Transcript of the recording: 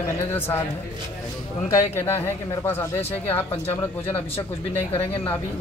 Manager साहब हैं, उनका ये कहना है कि मेरे पास आदेश है कि आप पंचामृत पूजन अभिषेक कुछ भी नहीं करेंगे, ना भी।